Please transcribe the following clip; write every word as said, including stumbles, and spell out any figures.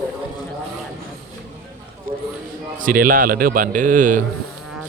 สิได้ลาแล้วเด้อบานเด้อ